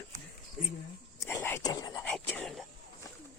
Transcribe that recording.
Light জ্বালিও না, light জ্বালিও না।